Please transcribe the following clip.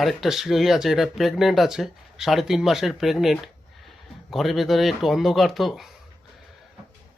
আরেকটা সিরোহি আছে, এটা প্রেগনেন্ট আছে, 3.5 মাসের প্রেগনেন্ট। ঘরের ভেতরে একটু অন্ধকার তো।